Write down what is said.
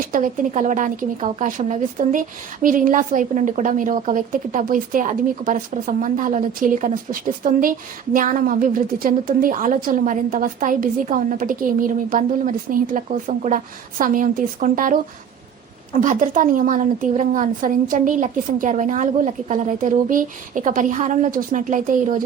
వ్యక్తిని కలవడానికి మీకు అవకాశం లభిస్తుంది. మీరు ఇన్లాస్ వైపు నుండి కూడా మీరు ఒక వ్యక్తికి డబ్బు ఇస్తే అది మీకు పరస్పర సంబంధాలలో చీలికను సృష్టిస్తుంది. జ్ఞానం అభివృద్ధి చెందుతుంది. ఆలోచనలు మరింత వస్తాయి. బిజీగా ఉన్నప్పటికీ మీరు మీ బంధువులు మరియు స్నేహితుల కోసం కూడా సమయం తీసుకుంటారు. భద్రతా నియమాలను తీవ్రంగా అనుసరించండి. లక్కీ సంఖ్య 64, లక్కీ కలర్ అయితే రూబీ. ఇక పరిహారంలో చూసినట్లయితే ఈరోజు.